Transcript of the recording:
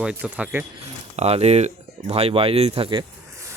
ভাই তো থাকে, আর এর ভাই বাইরেই থাকে।